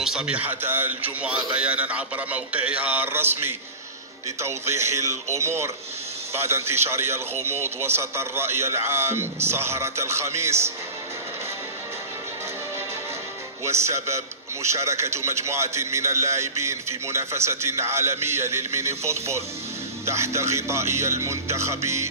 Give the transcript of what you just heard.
صبيحة الجمعة بيانا عبر موقعها الرسمي لتوضيح الأمور بعد انتشار الغموض وسط الرأي العام سهرة الخميس، والسبب مشاركة مجموعة من اللاعبين في منافسة عالمية لل mini football تحت غطاء المنتخب.